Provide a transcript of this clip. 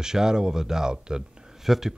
Shadow of a doubt that 50%